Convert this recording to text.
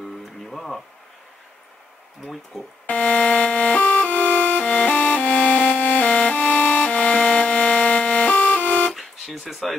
にはもう一個シンセサイ